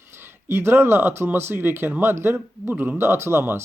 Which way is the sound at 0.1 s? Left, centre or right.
Right.